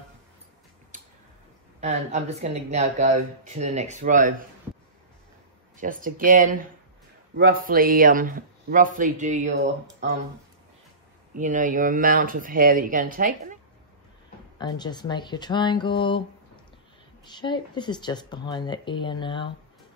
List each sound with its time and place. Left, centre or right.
1.8 s speech: right
5.8 s speech: right
11.3 s speech: right
14.6 s speech: centre
17.2 s speech: centre